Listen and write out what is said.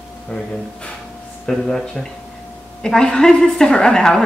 Or we can spit it at you. If I find this stuff around the house,